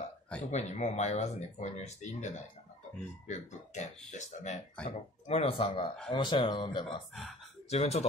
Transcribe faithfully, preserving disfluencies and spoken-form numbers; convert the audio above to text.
はい特にもう迷わずに購入していいんじゃないかなという物件でしたね。はい。なんか森野さんが面白いの飲んでます。自分ちょっと。